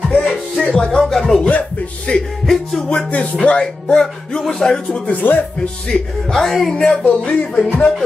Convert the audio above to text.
That shit like I don't got no left and shit. Hit you with this right, bruh. You wish I hit you with this left and shit. I ain't never leaving nothing.